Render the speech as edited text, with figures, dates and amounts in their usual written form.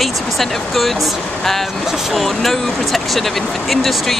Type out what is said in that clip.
80% of goods, for no protection of infant industry.